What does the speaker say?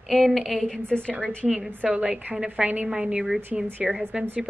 in a consistent routine. So like kind of finding my new routines here has been super